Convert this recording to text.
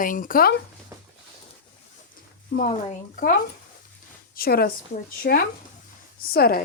Маленька, маленька, через плече, середня.